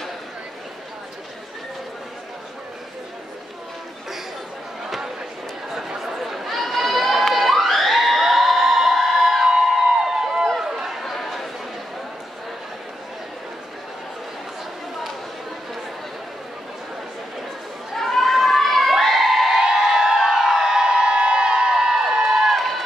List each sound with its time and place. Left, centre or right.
4.8 s a sound: centre
7.2 s crowd: centre
10.6 s run: centre
11.0 s chatter: centre
17.9 s crowd: centre
19.9 s crowd: centre
22.6 s run: centre